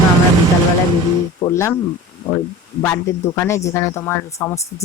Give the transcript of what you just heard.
আমরা বিকালবেলা বেরিয়ে পড়লাম ওই বার্থডের দোকানে, যেখানে তোমার সমস্ত।